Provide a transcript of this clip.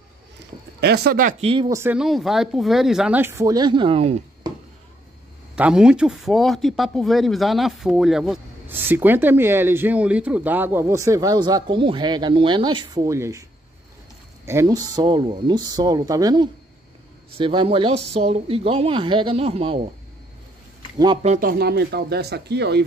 Essa daqui você não vai pulverizar nas folhas, não. Tá muito forte para pulverizar na folha. 50 ml em 1 litro d'água você vai usar como rega, não é nas folhas. É no solo, ó, no solo, tá vendo? Você vai molhar o solo igual uma rega normal, ó. Uma planta ornamental dessa aqui, ó, em